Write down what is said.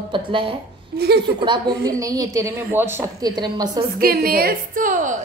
पतला है, सुकड़ा बोम्बिल नहीं है, तेरे में बहुत शक्ति है, तेरे मसल्स उसके नेल्स तो।